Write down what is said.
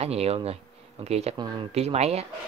Nhiều mọi người, con kia chắc ký mấy á.